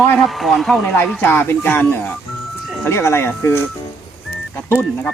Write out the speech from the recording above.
อยครับก่อนเข้าในรายวิชาเป็นการ เขาเรียกอะไรอ่ะคือ กระตุ้นนะครับ